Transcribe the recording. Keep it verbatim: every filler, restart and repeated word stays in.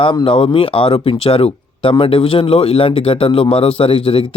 నవమి ఆరోపించారు. తమ డివిజన్లో ఇలాంటి ఘటనలు మరోసారి జరిగితే.